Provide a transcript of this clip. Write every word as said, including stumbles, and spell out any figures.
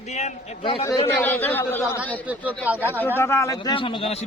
একটু দাদা আলেক দেন।